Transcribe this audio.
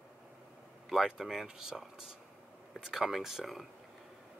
Life demands results. It's coming soon.